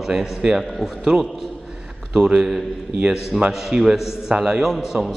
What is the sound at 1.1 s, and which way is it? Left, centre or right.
Speech, centre.